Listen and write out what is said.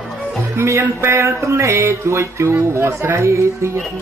មានពេលទំនេរជួយជួស្រីទៀត។